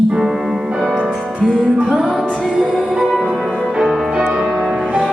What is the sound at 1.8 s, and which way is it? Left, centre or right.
Music, right.